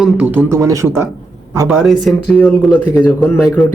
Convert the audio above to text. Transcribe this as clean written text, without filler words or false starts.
তন্তু, তন্তু মানে সুতা। আবার এই সেন্ট্রিওলগুলো থেকে যখন মাইক্রো